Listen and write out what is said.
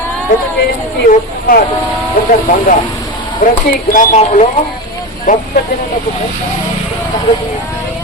శత జయంతి ఉత్సవాలు సందర్భంగా ప్రతి గ్రామంలో భక్తజనులకు సంగతి.